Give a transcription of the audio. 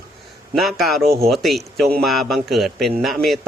นการโรโหติจงมาบังเกิดเป็นณเมตต